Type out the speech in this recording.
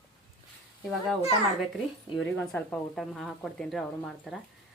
ಇವಾಗ ಊಟ ಮಾಡ್ಬೇಕ್ರಿ. ಇವ್ರಿಗೆ ಒಂದು ಸ್ವಲ್ಪ ಊಟ ಹಾಕೊಡ್ತೀನಿ ರೀ, ಅವರು ಮಾಡ್ತಾರೆ.